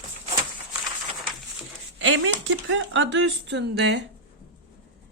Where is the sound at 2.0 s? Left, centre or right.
Right.